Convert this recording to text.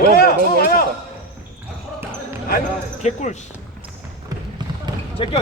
너무 멋있었다. 개꿀. 제껴.